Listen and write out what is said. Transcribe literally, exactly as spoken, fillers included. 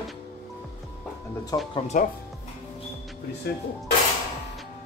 And the top comes off. Pretty simple.